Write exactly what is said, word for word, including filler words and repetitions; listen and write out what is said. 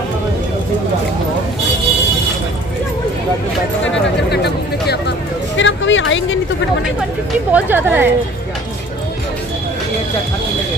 फिर हम कभी आएंगे नहीं तो फिर वन फिफ्टी बहुत ज़्यादा है।